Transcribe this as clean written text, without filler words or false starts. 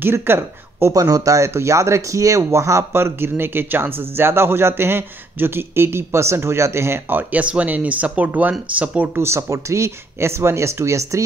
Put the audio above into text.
गिरकर ओपन होता है। तो याद रखिए वहां पर गिरने के चांसेस ज़्यादा हो जाते हैं, जो कि 80% हो जाते हैं। और S1 यानी support 1, support 2, support 3, S1, S2, S3।